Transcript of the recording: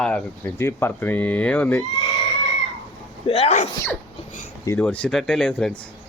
నుంచి పడుతూనే ఉంది. ఇది వచ్చేటట్టే లేదు ఫ్రెండ్స్.